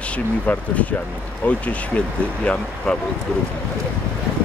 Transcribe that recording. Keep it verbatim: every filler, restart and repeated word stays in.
Najwyższymi wartościami. Ojciec Święty Jan Paweł drugi.